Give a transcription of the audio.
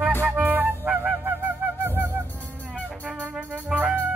(no speech)